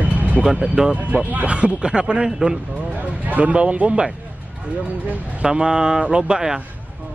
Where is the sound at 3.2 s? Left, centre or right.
Right.